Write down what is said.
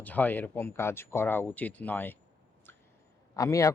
হয়, এরকম কাজ করা উচিত নয়। আমি।